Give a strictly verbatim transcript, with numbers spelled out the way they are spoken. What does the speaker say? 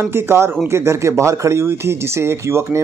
की कार उनके घर के बाहर खड़ी हुई थी, जिसे एक युवक ने।